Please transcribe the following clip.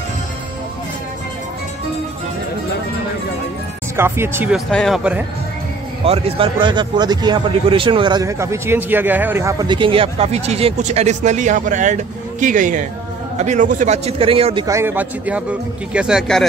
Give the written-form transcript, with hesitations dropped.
काफ़ी अच्छी व्यवस्थाएं यहाँ पर हैं और इस बार पूरा का पूरा देखिए यहाँ पर डेकोरेशन वगैरह जो है काफ़ी चेंज किया गया है। और यहाँ पर देखेंगे आप काफ़ी चीज़ें कुछ एडिशनली यहाँ पर ऐड की गई हैं। अभी लोगों से बातचीत करेंगे और दिखाएंगे बातचीत यहाँ पर कि कैसा क्या रहता।